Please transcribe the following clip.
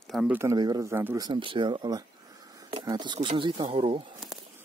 Tam byl ten vejvrat, tam tudy jsem přijel, ale já to zkusím vzít nahoru.